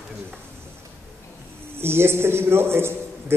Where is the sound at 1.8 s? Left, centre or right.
Right.